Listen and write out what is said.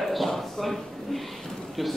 Kedves asszony. Köszönöm.